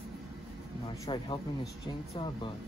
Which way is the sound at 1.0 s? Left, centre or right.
Centre.